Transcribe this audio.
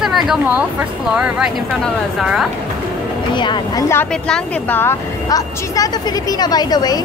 Megamall, first floor, right in front of Zara. Ayan, ang lapit lang, di ba? She's not a Filipina, by the way.